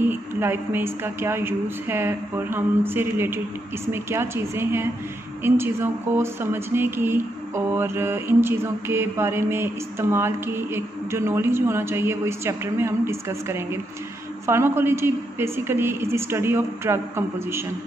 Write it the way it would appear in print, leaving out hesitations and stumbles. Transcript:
Life में इसका क्या यूज़ है और हमसे रिलेटेड इसमें क्या चीज़ें हैं, इन चीज़ों को समझने की और इन चीज़ों के बारे में इस्तेमाल की एक जो नॉलेज होना चाहिए वो इस चैप्टर में हम डिस्कस करेंगे। Pharmacology basically is the study of drug composition.